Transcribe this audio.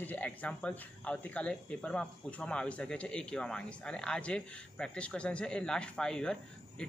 જે એક્ઝામ્પલ આવતીકાલે પેપરમાં પૂછવામાં આવી શકે છે એ કહેવા માંગીશ. અને આ જે પ્રેક્ટિસ ક્વેશ્ચન છે એ લાસ્ટ 5 યર.